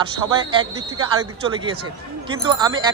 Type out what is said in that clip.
আর সবাই একদিক থেকে আরেক দিক চলে গিয়েছে, কিন্তু আমি।